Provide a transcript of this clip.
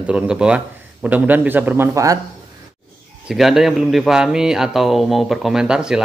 Turun ke bawah. Mudah-mudahan bisa bermanfaat. Jika ada yang belum difahami atau mau berkomentar, silakan.